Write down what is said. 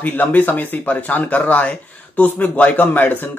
लंबे समय से परेशान कर रहा है, तो उसमें गुआइकम मेडिसिन।